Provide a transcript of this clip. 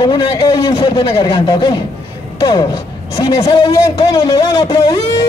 Con una E bien fuerte en la garganta, ¿ok? Todos. Si me sale bien, ¿cómo me van a aplaudir?